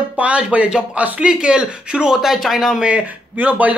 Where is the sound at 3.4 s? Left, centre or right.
Right.